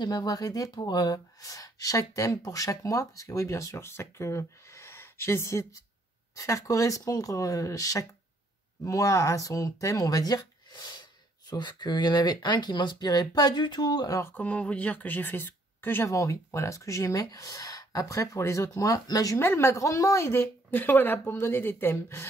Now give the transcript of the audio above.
De m'avoir aidé pour chaque thème, pour chaque mois. Parce que oui, bien sûr, c'est ça que j'ai essayé de faire correspondre chaque mois à son thème, on va dire. Sauf qu'il y en avait un qui m'inspirait pas du tout. Alors, comment vous dire que j'ai fait ce que j'avais envie. Voilà, ce que j'aimais. Après, pour les autres mois, ma jumelle m'a grandement aidée. Voilà, pour me donner des thèmes.